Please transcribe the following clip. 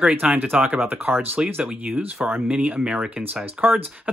Great time to talk about the card sleeves that we use for our mini American-sized cards.